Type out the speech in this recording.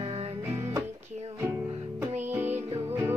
जाने क्यों मिलो।